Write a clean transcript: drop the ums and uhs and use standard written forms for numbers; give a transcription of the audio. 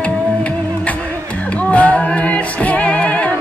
Words can't.